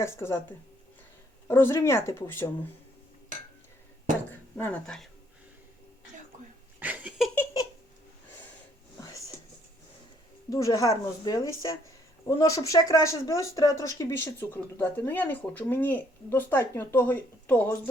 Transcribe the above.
Як сказати, розрівняти по всьому. Так, на, Наталю. Дякую. Ось. Дуже гарно збилися. Воно, щоб ще краще збилося, треба трошки більше цукру додати. Ну я не хочу. Мені достатньо того.